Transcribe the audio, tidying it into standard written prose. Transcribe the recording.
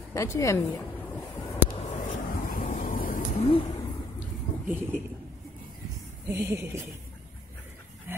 搿就埃面。